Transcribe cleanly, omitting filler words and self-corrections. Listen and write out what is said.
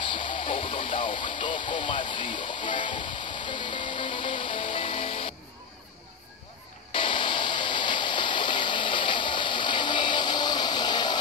88,2.